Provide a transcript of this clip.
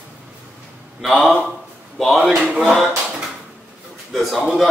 நாம் வாழுகின்ற இந்த சமுதாய.